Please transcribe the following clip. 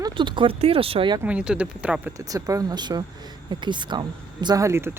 Ну, тут квартира, що, а як мені туди потрапити? Це певно, що якийсь скам. Взагалі тут.